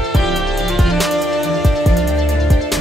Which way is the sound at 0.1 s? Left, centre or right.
Centre.